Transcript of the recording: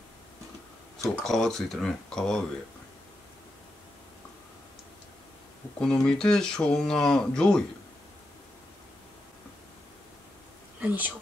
そう、皮ついてる。うん、皮上。お好みで生姜醤油。何しよう。